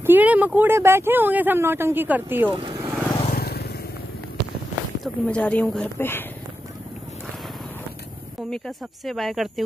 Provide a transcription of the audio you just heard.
कीड़े मकोड़े बैठे होंगे, सब नौटंकी करती हो। तो अभी मैं जा रही हूँ घर पे। मम्मी का सबसे बाय करते।